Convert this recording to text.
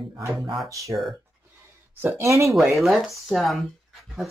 I'm not sure. So anyway, let's